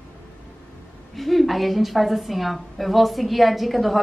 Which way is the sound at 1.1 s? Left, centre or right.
Centre.